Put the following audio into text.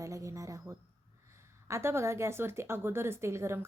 घेणार आहोत. आता बघा, गॅसवरती अगोदरच तेल गरम.